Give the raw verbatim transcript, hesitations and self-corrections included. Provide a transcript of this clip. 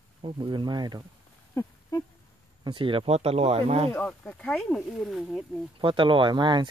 โอ้ มืออื่นไม่ดอก มันสี่แล้วพ่อตะลอยมา เป็นมือออกกะไข่มืออื่นนี่เห็ดนี่ พ่อตะลอยมาจัง